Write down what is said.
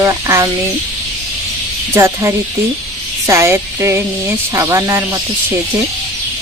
আমি যথারীতি চায়ের ট্রে নিয়ে সাবানার মতো সেজে।